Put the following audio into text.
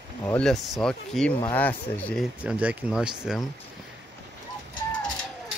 Olha só que massa, gente, onde é que nós estamos.